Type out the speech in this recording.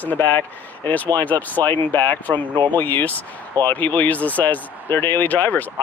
In the back, and this winds up sliding back from normal use. A lot of people use this as their daily drivers.